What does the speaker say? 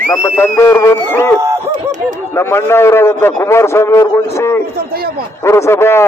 ನಮ್ಮ ತಂದೆಯವ್ರಿಗೊಂದಿಸಿ, ನಮ್ಮ ಅಣ್ಣವರಾದಂಥ ಕುಮಾರಸ್ವಾಮಿ ಅವ್ರಿಗೊಂದಿಸಿ, ಪುರಸಭಾ.